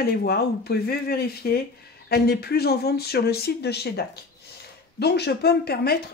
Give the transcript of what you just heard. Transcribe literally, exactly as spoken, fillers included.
Allez voir, vous pouvez vérifier, elle n'est plus en vente sur le site de chez D A C. Donc je peux me permettre